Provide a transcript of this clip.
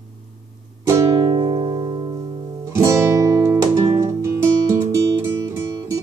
(no speech)